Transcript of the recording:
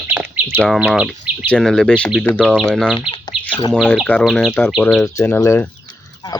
তা আমার চ্যানেলে বেশি ভিডিও দেওয়া হয় না সময়ের কারণে। তারপরে চ্যানেলে।